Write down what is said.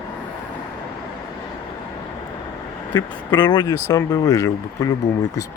Ти б в природі сам би вижив би, по-любому якусь.